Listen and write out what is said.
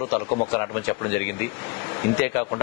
తలకో మొక్క నాటమని చెప్పడం జరిగింది. ఇంతేకాకుండా.